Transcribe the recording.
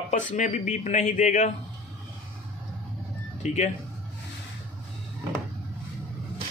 आपस में भी बीप नहीं देगा, ठीक है।